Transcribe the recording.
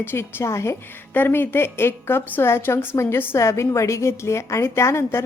इच्छा आहे. तर मी इथे 1 cup soya chunks म्हणजे सोयाबीन वडी घेतली आहे आणि त्यानंतर.